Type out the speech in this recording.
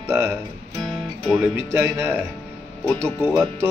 た。俺みたいな男は。